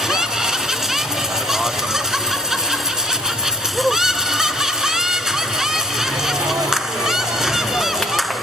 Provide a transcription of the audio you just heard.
That's awesome.